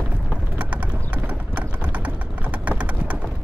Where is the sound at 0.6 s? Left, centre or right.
Right.